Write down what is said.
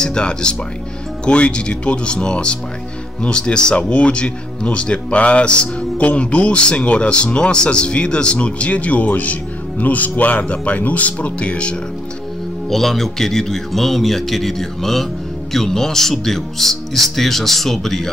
Necessidades, Pai. Cuide de todos nós, Pai. Nos dê saúde, nos dê paz. Conduz, Senhor, as nossas vidas no dia de hoje. Nos guarda, Pai, nos proteja. Olá, meu querido irmão, minha querida irmã, que o nosso Deus esteja sobre